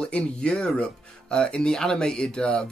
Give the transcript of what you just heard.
In Europe, in the animated